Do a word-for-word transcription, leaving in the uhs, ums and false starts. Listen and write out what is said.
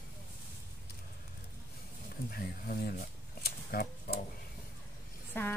เพิ่นให้เท่านี้ละ กลับเอา สา